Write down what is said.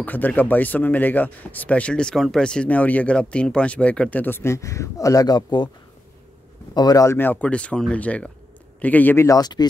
खद्दर का 2200 में मिलेगा special discount prices में। और ये अगर आप 3-5 बाय करते हैं तो उसमें अलग आपको ओवरऑल में आपको डिस्काउंट मिल जाएगा, ठीक है। ये भी लास्ट पीस।